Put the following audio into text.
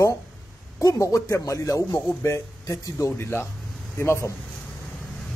K'u mago tɛ Mali la, u mago bɛ tête dɔw de la, i m'a faamu.